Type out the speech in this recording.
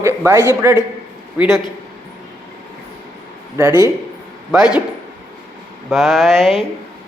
Okay, bye చెప్పు daddy వీడియోకి. Daddy bye చెప్పు. బాయ్.